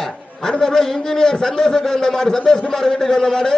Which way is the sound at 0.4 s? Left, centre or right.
Centre.